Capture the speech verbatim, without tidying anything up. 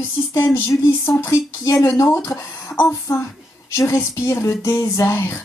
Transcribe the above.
Système Julie-centrique qui est le nôtre, enfin, je respire le désert.